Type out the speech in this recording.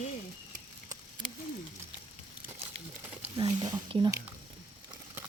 หลายดอกอยู่เนาะ